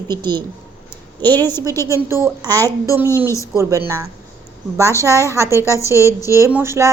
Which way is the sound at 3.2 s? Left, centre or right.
Centre.